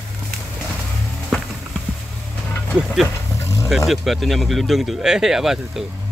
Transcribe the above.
Waduh, waduh, batunya menggelundung tuh. Awas itu.